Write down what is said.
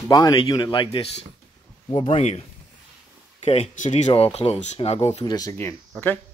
Buying a unit like this will bring you. Okay, so these are all closed, and I'll go through this again, okay?